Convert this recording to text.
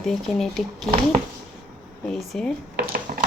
দেখেন এটা কি, এই যে।